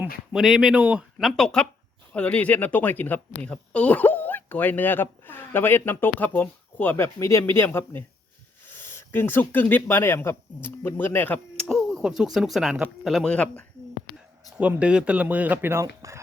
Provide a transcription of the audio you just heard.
มื้อนี้เมนูน้ำตกครับพอตอรี่เซตน้ำตกให้กินครับนี่ครับโอ้ยก้อยเนื้อครับแล้วมาเอ็ดน้ำตกครับผมคั่วแบบมีเดียมมีเดียมครับนี่ กึ่งสุกกึ่งดิบมาแหนมครับมืดๆแน่ครับโอ้ยความสุขสนุกสนานครับแต่ละมื้อครับ ความดื้อแต่ละมื้อครับพี่น้อง